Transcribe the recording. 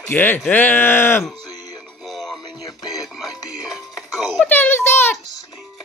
Get him! Cozy and warm in your bed, my dear. Go. What the hell is that? To sleep.